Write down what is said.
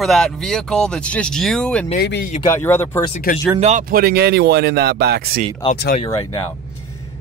For that vehicle that's just you and maybe you've got your other person, because you're not putting anyone in that back seat, I'll tell you right now.